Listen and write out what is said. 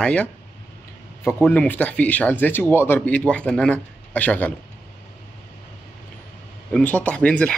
معايا، فكل مفتاح فيه اشعال ذاتي، وأقدر بايد واحدة ان أنا اشغله. المسطح بينزل.